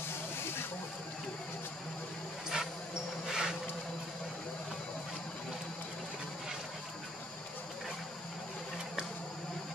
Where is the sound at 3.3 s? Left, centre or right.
Centre.